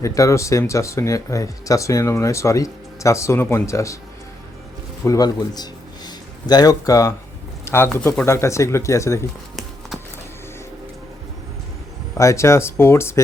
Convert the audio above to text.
এটারও সেম 499 নয়, সরি 449, ভুলভাল বলছি। যাই হোক, আর দুটো প্রোডাক্ট আছে, এগুলো কী আছে দেখি। আচ্ছা, স্পোর্টস।